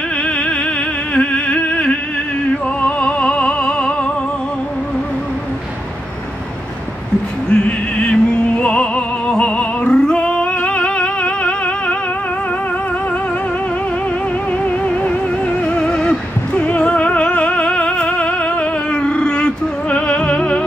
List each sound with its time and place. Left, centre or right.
0.2 s music: centre
7.4 s music: centre
14.5 s music: left